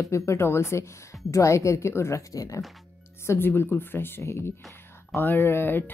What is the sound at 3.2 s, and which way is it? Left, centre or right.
Speech, left.